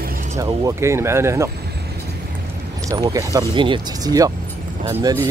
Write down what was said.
حتى هو كاين معنا هنا، حتى هو كيحضر البنية التحتية عملية.